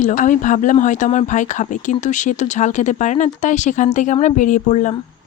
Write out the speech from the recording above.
আমি ভাবলাম হয়তো আমার ভাই খাবে, কিন্তু সে তো ঝাল খেতে পারে না, তাই সেখান থেকে আমরা বেরিয়ে পড়লাম।